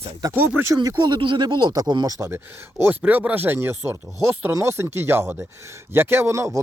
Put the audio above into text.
Такого причому ніколи дуже не було в такому масштабі. Ось Преображення сорт, гостроносенькі ягоди. Яке воно?